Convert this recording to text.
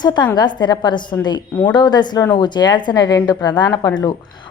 శాశ్వతంగా స్థిరపరుస్తుంది. మూడవ దశలో నువ్వు చేయాల్సిన రెండు ప్రధాన పనులు.